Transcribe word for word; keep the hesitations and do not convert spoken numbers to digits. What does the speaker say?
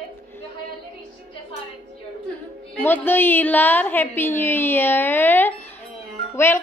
Ve hayalleri için cesaret diliyorum. Mutlu yıllar, Happy New Year. Welcome.